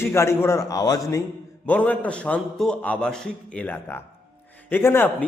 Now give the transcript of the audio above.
গাড়ি ঘোড়ার আওয়াজ নেই, বরং একটা শান্ত আবাসিক এলাকা। এখানে আপনি